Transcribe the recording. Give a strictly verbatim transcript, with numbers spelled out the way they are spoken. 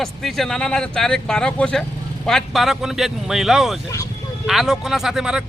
વસ્તી છે, નાના નાના ચારેક બાળકો છે, પાંચ બાળકો અને બે મહિલાઓ છે. આ લોકોના સાથે મારે.